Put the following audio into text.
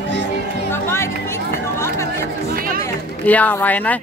Tā baigi fiksi no vakardienas uz šodienu. Jā, vai ne?